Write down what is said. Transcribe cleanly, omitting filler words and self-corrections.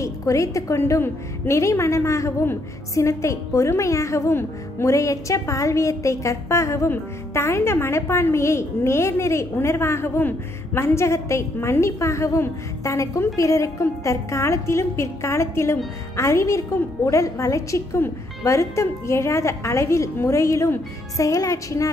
குறைத்து கொண்டும் நிறை மனமாகவும் சினத்தை பொறுமையாகவும் முறையற்ற பால்வியத்தை கற்பாகவும் தாழ்ந்த மனப்பான்மையை நேர்நிறை உணர்வாகவும் வஞ்சகத்தை மன்னிப்பாகவும் தனக்கும் பிறருக்கும் தற்காலத்திலும் பிற்காலத்திலும் அறிவிற்கும் உடல் வளர்ச்சிக்கும் வருத்தம் எழாத அளவில் முறையிலும் செயலாற்றினால்.